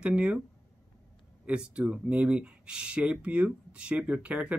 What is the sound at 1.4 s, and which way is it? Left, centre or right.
Speech, centre.